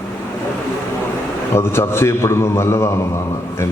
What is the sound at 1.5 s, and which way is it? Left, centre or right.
A man's voice, left.